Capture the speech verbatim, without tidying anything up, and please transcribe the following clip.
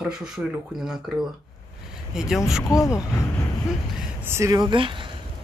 Хорошо, что Илюху не накрыла. Идем в школу. Серега.